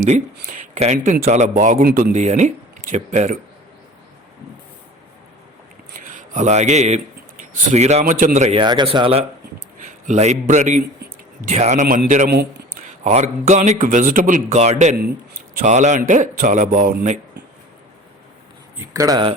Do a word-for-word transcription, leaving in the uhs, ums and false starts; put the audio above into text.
Canteen చాలా బాగుంటుంది అని చెప్పారు. అలాగే శ్రీరామచంద్ర యాగశాల, లైబ్రరీ, ధ్యాన మందిరము, organic vegetable garden చాలా అంటే చాలా బాగున్నాయి ఇక్కడ.